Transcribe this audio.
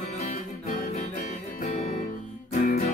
दफनाने लगे हो। करना।